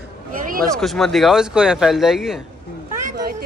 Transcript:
बस कुछ मत दिखाओ इसको, यहाँ फैल जाएगी।